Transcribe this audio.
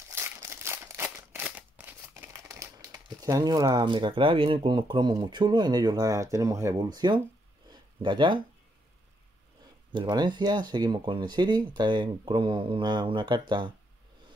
Este año la Mega Crack vienen con unos cromos muy chulos, en ellos la tenemos Evolución, Gayà, del Valencia. Seguimos con Nesyri, esta es un cromo, una carta.